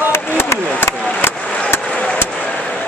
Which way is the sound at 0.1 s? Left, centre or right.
Left.